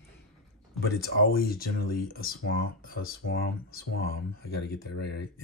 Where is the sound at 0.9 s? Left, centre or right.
Left.